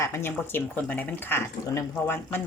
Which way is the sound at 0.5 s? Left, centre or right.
Left.